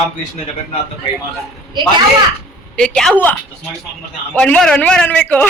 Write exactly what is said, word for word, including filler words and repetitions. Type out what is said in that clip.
Krishna Jagannath Premanand. ये क्या हुआ? ये क्या ಹುವಾ? One more, one more ಅನ್ಬೇಕು.